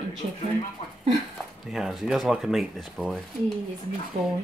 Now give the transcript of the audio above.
Chicken. He has. He does like a meat, this boy. He is a meat boy.